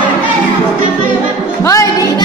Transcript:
Hoy, di.